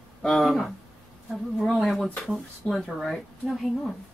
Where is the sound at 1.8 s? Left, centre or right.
Centre.